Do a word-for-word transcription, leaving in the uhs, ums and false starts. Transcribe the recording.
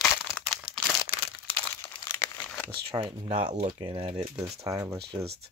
Let's try not looking at it this time. Let's just